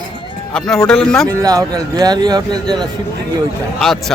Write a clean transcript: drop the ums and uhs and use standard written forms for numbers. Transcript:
আপনার হোটেলের নাম? বিসমিল্লাহ হোটেল, বিহারি হোটেল, যেটা শিবদিঘি ওইটা। আচ্ছা।